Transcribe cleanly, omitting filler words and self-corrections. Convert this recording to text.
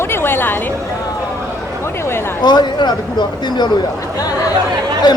မုန့်တွေဝယ်လာလေမုန့်တွေဝယ်လာ အော်အဲ့ဒါတခုတော့အတင်းပြောလို့ရ။